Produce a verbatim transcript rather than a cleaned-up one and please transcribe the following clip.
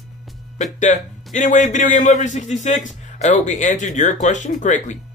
But uh, anyway, Video Game Lover sixty-six, I hope we answered your question correctly.